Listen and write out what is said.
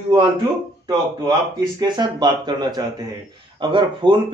You want to talk to, आप किसके साथ बात करना चाहते हैं। अगर फोन।